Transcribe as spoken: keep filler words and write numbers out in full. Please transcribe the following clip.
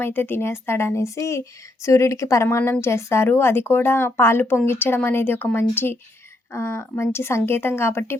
అయితే తినేస్తాడనేసి సూర్యుడికి పరమాన్నం చేస్తారు. అది కూడా పాలు పొంగించడం అనేది ఒక మంచి మంచి సంకేతం కాబట్టి.